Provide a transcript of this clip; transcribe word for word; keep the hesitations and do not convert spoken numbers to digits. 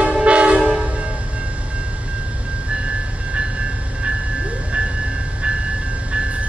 (no speech)